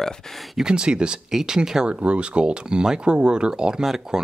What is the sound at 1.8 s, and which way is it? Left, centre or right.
Speech, right.